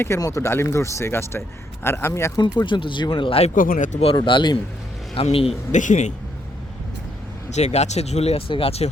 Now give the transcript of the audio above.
অনেকের মতো ডালিম ধরছে গাছটায়। আর আমি এখন পর্যন্ত জীবনে লাইভ কখনো এত বড় ডালিম আমি দেখিনি, যে গাছে ঝুলে আছে, গাছে।